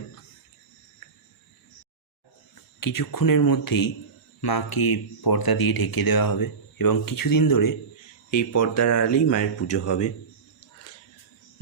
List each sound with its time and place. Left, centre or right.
2.8 s speech: left